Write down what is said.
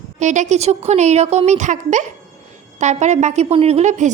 এটা কিছুক্ষণ এইরকমই থাকবে, তারপরে বাকি পনিরগুলো ভেজে।